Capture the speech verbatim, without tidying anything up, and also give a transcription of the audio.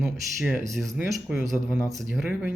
Ну, ще зі знижкою за дванадцять гривень.